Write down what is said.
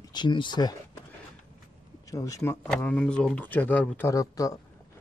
İçin ise çalışma alanımız oldukça dar. Bu tarafta.